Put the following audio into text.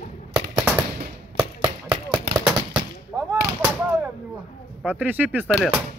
По-моему, попал я в него. Потряси пистолет.